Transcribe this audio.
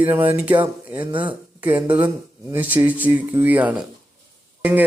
തീരുമാനിക്കാം എന്ന് കേന്ദ്രം നിശ്ചയിച്ചിരിക്കുകയാണ്.